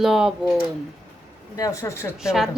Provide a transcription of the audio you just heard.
লবণ। দাও সরষের তেল। স্বাদ।